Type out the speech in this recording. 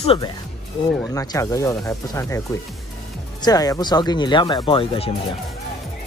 400。哦，那价格要的还不算太贵，这样也不少给你200报一个，行不行？